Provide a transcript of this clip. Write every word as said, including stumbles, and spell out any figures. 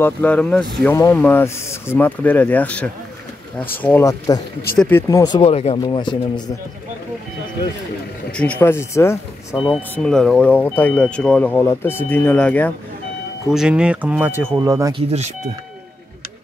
Holatlarimiz yomon emas, xizmat qilib beradi, yaxshi. Yaxshi holatda. Ikkita пятно si bor ekan bu mashinamizda. Uchinchi pozitsiya, salon qismlari, oyog'i taglari chiroyli holatda, сиденья larga ham кожаный qimmat чехол lardan kiydirishibdi.